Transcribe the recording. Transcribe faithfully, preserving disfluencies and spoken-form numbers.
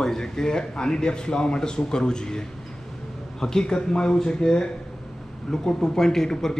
હોય છે કે આની ડેપ્થ લાવવા માટે શું કરવું જોઈએ. હકીકતમાં એવું છે કે લોકો two point eight ઉપર.